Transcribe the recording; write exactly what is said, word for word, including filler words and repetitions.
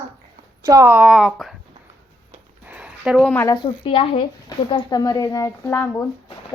Chalk. तर ओ मला सुट्टी आहे, ते कस्टमर येणार आहेत लांबून.